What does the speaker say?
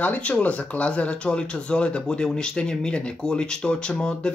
Da li će ulazak Lazara Čolića Zole da bude uništenje Miljane Kulić, to ćemo da